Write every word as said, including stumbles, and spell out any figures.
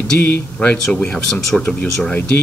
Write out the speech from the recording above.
D, right? So we have some sort of user I D.